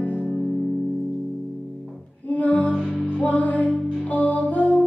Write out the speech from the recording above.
Not quite all the